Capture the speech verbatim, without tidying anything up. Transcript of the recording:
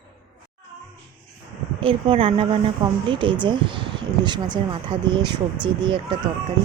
এরপর রান্নাবান্না কমপ্লিট। এই যে ইলিশ মাছের মাথা দিয়ে সবজি দিয়ে একটা তরকারি।